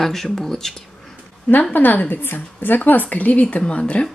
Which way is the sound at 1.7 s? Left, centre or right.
Left.